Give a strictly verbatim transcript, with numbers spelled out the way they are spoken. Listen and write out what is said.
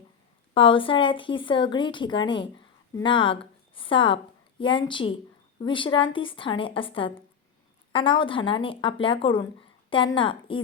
पावसाळ्यात ही सगळी ठिकाणे नाग, साप यांची विश्रांतीस्थाने असतात. अनावधानाने आपल्याकडून त्यांना.